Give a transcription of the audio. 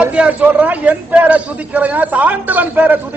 சொல்றான், என் பேரை துதிக்கிறையா, தாண்டவன் பேரை துதி.